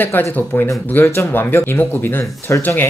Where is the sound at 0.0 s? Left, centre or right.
Left.